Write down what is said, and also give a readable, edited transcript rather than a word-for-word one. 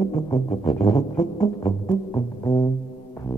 (no speech)